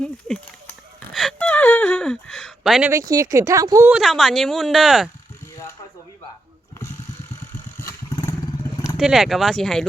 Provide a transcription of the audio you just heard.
ไปเนี่ยไปขี่ขึ้นทางภูทางบ้านยายมุ่นเด้อ ที่แรกก็ว่าสิให้